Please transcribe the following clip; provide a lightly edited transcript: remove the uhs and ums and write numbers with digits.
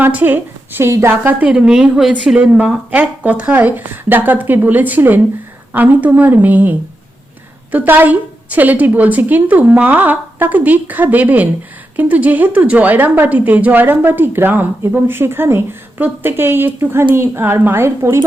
মাঠে সেই ডাকাতের মেয়ে হয়েছিলেন মা। এক কথায় ডাকাতকে বলেছিলেন, আমি তোমার মেয়ে। তো তাই ছেলেটি বলছে, কিন্তু মা তাকে দীক্ষা দেবেন, কিন্তু যেহেতু জয়রামবাটিতে, জয়রামবাটি গ্রাম এবং সেখানে প্রত্যেকেই একটুখানি, আর মায়ের পরিবার।